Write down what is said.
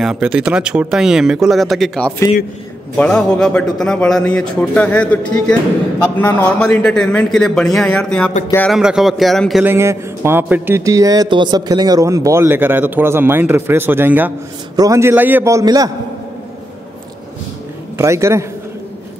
यहाँ पे तो इतना छोटा ही है, मेरे को लगा था कि काफ़ी बड़ा होगा बट उतना बड़ा नहीं है, छोटा है तो ठीक है, अपना नॉर्मल इंटरटेनमेंट के लिए बढ़िया है यार। तो यहाँ पे कैरम रखा हुआ, कैरम खेलेंगे, वहाँ पे टीटी है तो वो सब खेलेंगे। रोहन बॉल लेकर आए तो थोड़ा सा माइंड रिफ्रेश हो जाएगा। रोहन जी लाइए बॉल, मिला, ट्राई करें।